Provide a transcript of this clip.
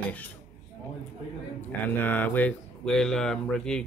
Finished. And we'll review.